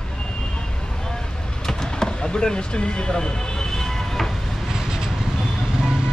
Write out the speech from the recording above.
ಅದು ಬಿಟ್ಟರೆ ನೆಕ್ಸ್ಟ್ ನಿಮ್ಗೆ ಈ ಥರ ಬರುತ್ತೆ.